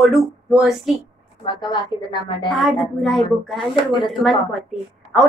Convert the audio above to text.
Mostly. ಬೊಕ ಬಾಕಿದ ನಮ್ಮ. ಪಾಡ್ದು ಪೂರ ಆಯಿ ಬೊಕ್ಕ ಅಂಡರ್ ವಾಟರ್ ಮನ್ಪೊತ್ತಿ. ಅವು.